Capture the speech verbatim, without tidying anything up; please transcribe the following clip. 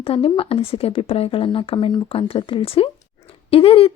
ನಿಮ್ಮ ಅನಿಸಿಕೆ ಅಭಿಪ್ರಾಯಗಳನ್ನು ಕಮೆಂಟ್ ಮುಖಾಂತರ ತಿಳಿಸಿ. ಇದೇ ರೀತಿ.